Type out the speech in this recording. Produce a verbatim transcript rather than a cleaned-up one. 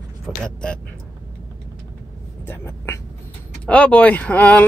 Forgot that. Damn it. Oh boy. Uh,